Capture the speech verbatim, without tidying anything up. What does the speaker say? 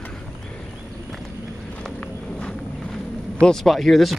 Little spot here. This is